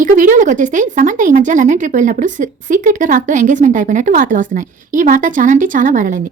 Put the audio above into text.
ఇక వీడియోలోకి వచ్చేస్తే సమంత ఈ మధ్య లండన్ ట్రిప్ వెళ్ళినప్పుడు సీక్రెట్ గా రాక్తో ఎంగేజ్మెంట్ అయిపోయినట్టు వార్తలు వస్తున్నాయి. ఈ వార్త చాలా అంటే చాలా వైరల్ అయింది.